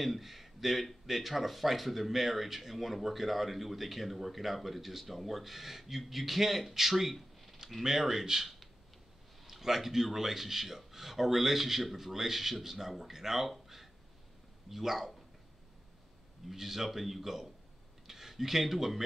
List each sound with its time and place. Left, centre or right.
0.0 s a man's voice: centre
7.6 s a sound: centre
8.0 s a man's voice: centre
13.5 s a sound: centre
14.7 s speech: centre
16.4 s speech: centre